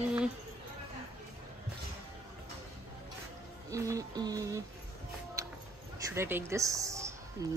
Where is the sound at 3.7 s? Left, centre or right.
Centre.